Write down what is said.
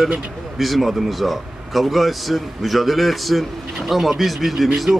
Bizim adımıza kavga etsin, mücadele etsin ama biz bildiğimizde o.